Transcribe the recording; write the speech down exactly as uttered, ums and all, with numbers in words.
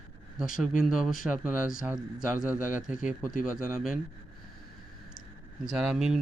দর্শকবৃন্দ, অবশ্যই আপনারা যার যার জায়গা থেকে প্রতিবাদ জানাবেন। যারা মিল।